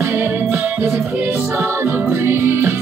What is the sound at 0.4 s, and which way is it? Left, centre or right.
Music, right.